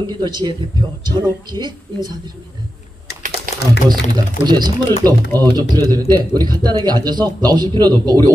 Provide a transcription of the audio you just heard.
경기도지회 대표 전옥희 인사드립니다. 아, 고맙습니다. 이제 선물을 또 좀 드려야 되는데 우리 간단하게 앉아서 나오실 필요도 없고 우리.